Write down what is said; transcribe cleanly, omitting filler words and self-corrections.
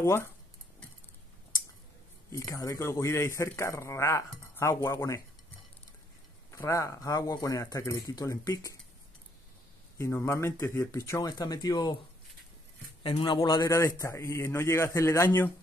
Agua. Y cada vez que lo cogí de ahí cerca, ra, agua con él. Ra, agua con él, hasta que le quito el empique. Y normalmente si el pichón está metido en una voladera de esta y no llega a hacerle daño,